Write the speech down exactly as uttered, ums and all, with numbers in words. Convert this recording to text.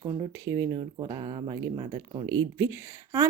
T V ನೋಡ್ಕೊಂಡು ಆರಾಮಾಗಿ ಮಾತಾಡ್ಕೊಂಡು ಇದ್ವಿ.